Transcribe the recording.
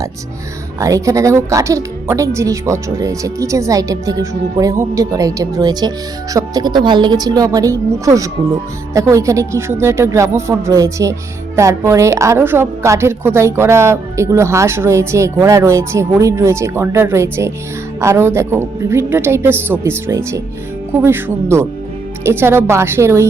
আর এখানে দেখো কাঠের অনেক জিনিসপত্র রয়েছে, কিচেন আইটেম থেকে শুরু করে home decor item রয়েছে। সব থেকে তো ভালো লেগেছিল আমার এই মুখোশগুলো। দেখো এখানে কি সুন্দর একটা গ্রামোফোন রয়েছে, তারপরে আরো সব কাঠের খোদাই করা এগুলো হাঁস রয়েছে, ঘোড়া রয়েছে, হরিণ রয়েছে, গন্ডার রয়েছে, আরো দেখো বিভিন্ন টাইপের শোপিস রয়েছে, খুবই সুন্দর। এছাড়াও বাঁশের ওই